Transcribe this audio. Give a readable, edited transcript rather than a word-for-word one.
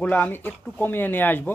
আমি একটু কমিয়ে নিয়ে আসবো।